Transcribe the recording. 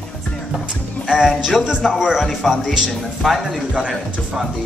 And Jill does not wear any foundation, and finally we got her into foundation.